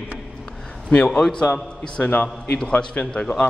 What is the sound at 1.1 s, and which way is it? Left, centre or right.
Speech, centre.